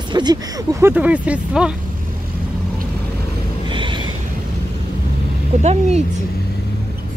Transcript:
Господи, уходовые средства. Куда мне идти?